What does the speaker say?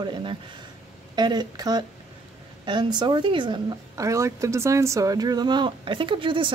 Put it in there. Edit, cut, and so are these, and I like the design, so I drew them out. I think I drew this.